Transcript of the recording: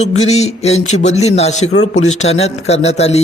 गिरी यांची बदली Nashik road police ठाण्यात करण्यात आली.